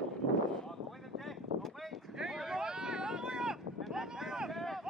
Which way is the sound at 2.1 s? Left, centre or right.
Centre.